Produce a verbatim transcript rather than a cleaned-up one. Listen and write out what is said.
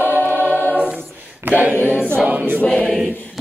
Devil's on his way.